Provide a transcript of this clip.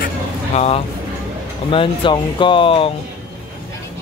好，我们总共。